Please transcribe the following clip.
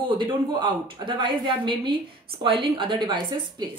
They don't go out. Otherwise they are maybe spoiling other devices' place.